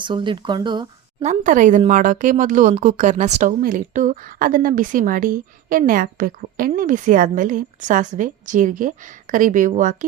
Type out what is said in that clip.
ಸುಲಿದಿಟ್ಕೊಂಡು ನಂತರ ಇದನ್ನು ಮಾಡೋಕ್ಕೆ ಮೊದಲು ಒಂದು ಕುಕ್ಕರ್ನ ಸ್ಟವ್ ಮೇಲಿಟ್ಟು ಅದನ್ನು ಬಿಸಿ ಮಾಡಿ ಎಣ್ಣೆ ಹಾಕಬೇಕು. ಎಣ್ಣೆ ಬಿಸಿ ಆದಮೇಲೆ ಸಾಸಿವೆ, ಜೀರಿಗೆ, ಕರಿಬೇವು ಹಾಕಿ.